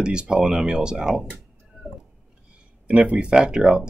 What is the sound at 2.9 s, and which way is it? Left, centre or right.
Speech, right.